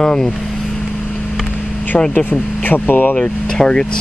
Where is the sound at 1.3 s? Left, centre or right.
Centre.